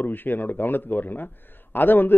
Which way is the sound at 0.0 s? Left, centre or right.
Left.